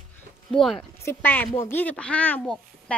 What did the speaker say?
บวก18บวก25บวก